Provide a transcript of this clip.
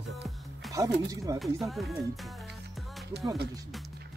발을 움직이지 말고 이 상태로 그냥 이렇게만 던지시면 돼요.